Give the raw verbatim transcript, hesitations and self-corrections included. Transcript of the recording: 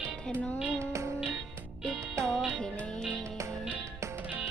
แท้น้อ ติดต่อให้แน่